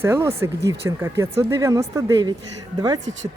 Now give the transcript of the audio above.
Це лосик, дівчинка, 599, 24.